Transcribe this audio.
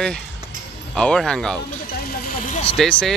Our hangout. Stay safe.